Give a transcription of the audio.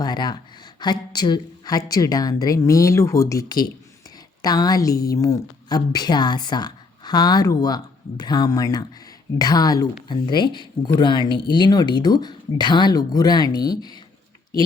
ಪರ. ಹಚ್ಚಡ ಅಂದರೆ ಮೇಲು ಹೊದಿಕೆ. ತಾಲೀಮು ಅಭ್ಯಾಸ. ಹಾರುವ ಬ್ರಾಹ್ಮಣ. ಢಾಲು ಅಂದರೆ ಗುರಾಣಿ. ಇಲ್ಲಿ ನೋಡಿ, ಇದು ಢಾಲು ಗುರಾಣಿ.